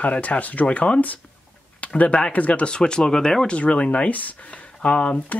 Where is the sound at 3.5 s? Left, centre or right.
Left.